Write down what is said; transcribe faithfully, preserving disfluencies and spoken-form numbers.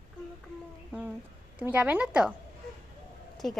হুম, তুমি যাবে না তো? ঠিক।